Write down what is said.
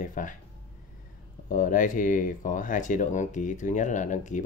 Tay phải. Ở đây thì có hai chế độ đăng ký. Thứ nhất là đăng ký.